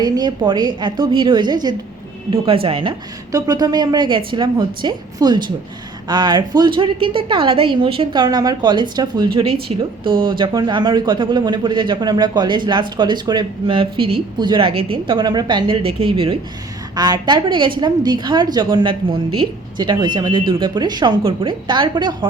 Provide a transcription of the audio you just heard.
নিয়ে পরে এত ভিড় হয়ে যায় যে ঢোকা যায় না। তো প্রথমে আমরা গেছিলাম হচ্ছে ফুলঝোড়। আর ফুলঝোড়ের কিন্তু একটা আলাদা ইমোশন, কারণ আমার কলেজটা ফুলঝোড়েই ছিল। তো যখন আমার ওই কথাগুলো মনে পড়ে যায়, যখন আমরা লাস্ট কলেজ করে ফিরি পুজোর আগের দিন, তখন আমরা প্যান্ডেল দেখেই বেরোই। আর তারপরে গেছিলাম দীঘার জগন্নাথ মন্দির, যেটা হয়েছে আমাদের দুর্গাপুরের শঙ্করপুরে। তারপরে।